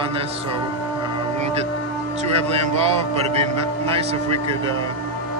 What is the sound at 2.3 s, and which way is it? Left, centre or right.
A man's voice, centre.